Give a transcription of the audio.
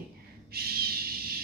Shh.